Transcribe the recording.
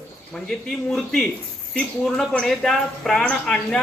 म्हणजे ती मूर्ती ती पूर्णपणे त्या प्राण आणण्या.